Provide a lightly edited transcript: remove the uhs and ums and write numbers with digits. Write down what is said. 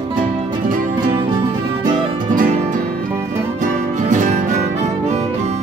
(no speech)